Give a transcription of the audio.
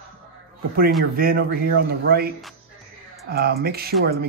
Go put in your VIN over here on the right. Make sure, let me